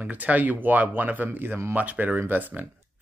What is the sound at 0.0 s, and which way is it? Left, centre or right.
Speech, right.